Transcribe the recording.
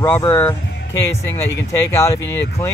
Rubber casing that you can take out if you need to clean.